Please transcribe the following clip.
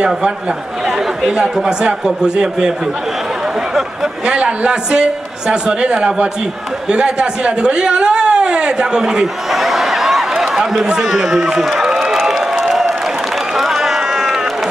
En vente là, il a commencé à composer un peu, un peu. Quand il a lancé, ça sonnait dans la voiture. Le gars était assis là, il dit allez, t'as communiqué. Applaudissez pour les policiers.